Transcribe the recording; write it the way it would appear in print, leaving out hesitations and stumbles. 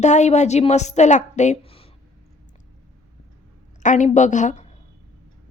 ही भाजी मस्त लागते. आणि बघा.